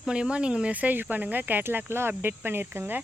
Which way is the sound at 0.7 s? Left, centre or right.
Right.